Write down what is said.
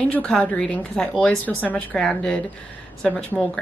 Angel card reading because I always feel so much grounded, so much more